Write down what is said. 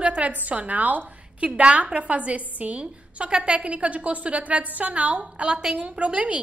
Tradicional, que dá para fazer sim, só que a técnica de costura tradicional, ela tem um probleminha.